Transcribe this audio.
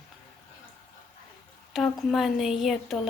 Так, в мене є телефон.